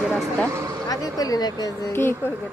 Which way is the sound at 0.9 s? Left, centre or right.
Left.